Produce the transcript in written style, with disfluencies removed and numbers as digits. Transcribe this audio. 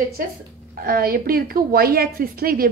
எப்படி இருக்குது? ஒய் ஆக்சிஸில் இது.